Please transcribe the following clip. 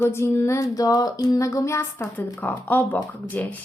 Godzinny do innego miasta tylko, obok gdzieś.